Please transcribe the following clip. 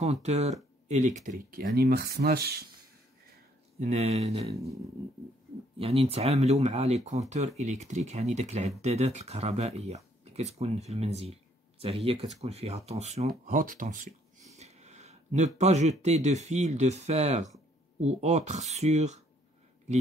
Compteurs électriques، يعني ما خصناش يعني نتعاملوا مع les compteurs électriques، يعني داك العدادات الكهربائية اللي كتكون في المنزل، حتى هي كتكون فيها tension، haute tension. Ne pas jeter de fil de fer ou autre sur.